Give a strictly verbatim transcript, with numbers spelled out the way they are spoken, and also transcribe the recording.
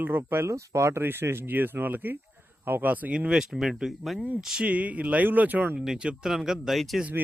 రూపాయలు spot registration చేసిన వాళ్ళకి అవకాశం. ఇన్వెస్ట్మెంట్ మంచి. ఈ లైవ్లో చూడండి, నేను చెప్తున్నాను కదా, దయచేసి మీరు.